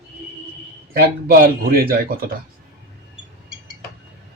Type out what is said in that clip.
একবার ঘুরে যায় কতটা।